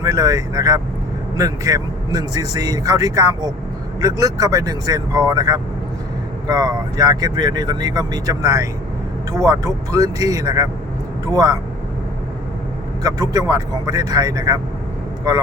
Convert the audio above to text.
ไว้เลยนะครับ 1 เข็ม1ซีซีเข้าที่กล้ามอก ลึกๆเข้าไป 1 เซนพอนะครับ ก็ยาเกตเวลนี่ตอนนี้ก็มีจำหน่ายทั่วทุกพื้นที่นะครับ ทั่ว เกือบทุกจังหวัดของประเทศไทยนะครับ ก็ลอง